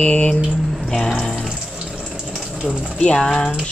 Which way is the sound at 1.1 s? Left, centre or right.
Centre.